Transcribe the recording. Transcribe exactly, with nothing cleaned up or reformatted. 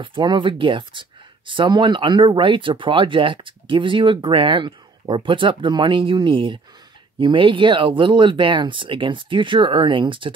Form of a gift. Someone underwrites a project, gives you a grant, or puts up the money you need. You may get a little advance against future earnings to